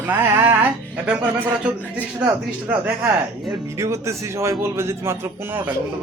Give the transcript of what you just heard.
না, আয়, আয়, আয়, ব্যায়াম করো, ব্যায়াম করো, 30টা দাও, 30টা দাও, দেখায়। এর ভিডিও করতেছি, সবাই বলবে যে তুই মাত্র 15টা করলো।